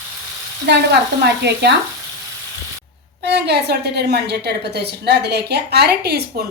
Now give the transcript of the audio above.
ഇതാണ്ട് വറുത്ത് മാറ്റി വയ്ക്കാം. അപ്പോൾ ഞാൻ ഗ്യാസ് കൊടുത്തിട്ട് ഒരു മൺചട്ടി അടുപ്പത്ത് വെച്ചിട്ടുണ്ട്. അതിലേക്ക് 1/2 ടീസ്പൂൺ.